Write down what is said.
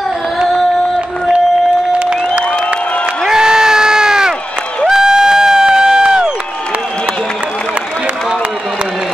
Yeah! Woo! Ladies and gentlemen, give Molly another hand.